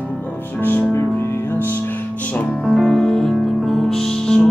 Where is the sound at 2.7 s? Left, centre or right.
Centre.